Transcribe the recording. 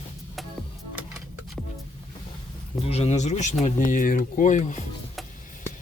Дуже незручно однією рукою.